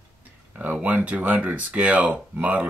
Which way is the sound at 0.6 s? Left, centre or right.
Right.